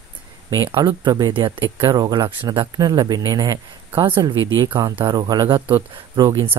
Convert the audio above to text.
මේ අලුත් ප්‍රභේදයත් එක්ක රෝග ලක්ෂණ දක්නට ලැබෙන්නේ නැහැ. කාසල් වීදියේ කාන්තා රෝහල ගත්තොත් රෝගීන්.